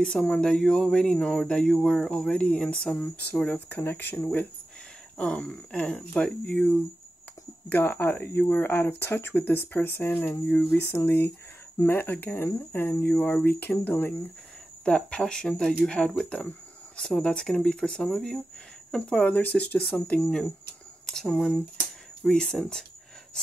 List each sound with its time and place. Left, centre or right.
0.0 s speech: centre
5.1 s speech: centre
7.7 s speech: left
10.8 s speech: left
14.9 s speech: centre